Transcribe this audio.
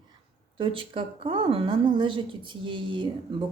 Точка К, вона належить у цієї.